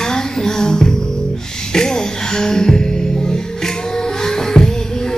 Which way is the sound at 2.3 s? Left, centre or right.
Centre.